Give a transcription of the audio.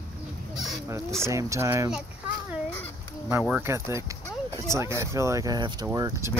But at the same time, my work ethic, it's like I feel like I have to work to be